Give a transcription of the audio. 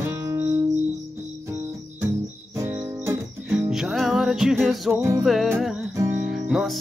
Já é hora de resolver nossa.